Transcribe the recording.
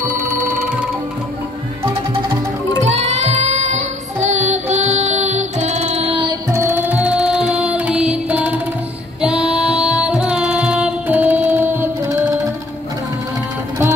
Bukan sebagai pelita dalam kegelapan.